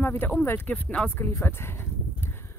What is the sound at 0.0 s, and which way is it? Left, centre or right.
Speech, left.